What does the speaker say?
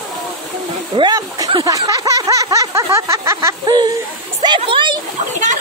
Rock! Steph, oy!